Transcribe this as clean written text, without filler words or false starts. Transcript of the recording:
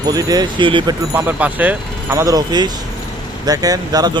অপোজিটে শিউলি পেট্রোল পাম্পের পাশে আমাদের অফিস। দেখেন যারা।